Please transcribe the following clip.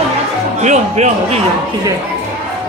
不用不用，我自己来，谢谢。